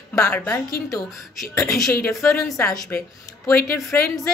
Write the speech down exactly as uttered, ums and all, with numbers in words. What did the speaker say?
বারবার কিন্তু সেই রেফারেন্স আসবে পোয়েটের ফ্রেন্ডসের।